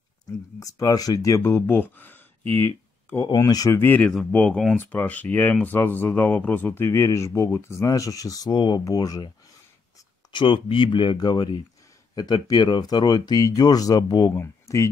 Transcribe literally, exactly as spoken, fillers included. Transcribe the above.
Спрашивает, где был Бог. И он еще верит в Бога, он спрашивает. Я ему сразу задал вопрос: вот ты веришь в Богу, ты знаешь вообще Слово Божие? Что Библия говорит? Это первое. Второе, ты идешь за Богом, ты